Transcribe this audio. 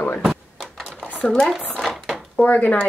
So let's organize.